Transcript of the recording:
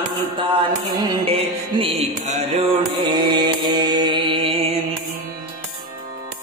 అంతా నిండే నీ కరుణే.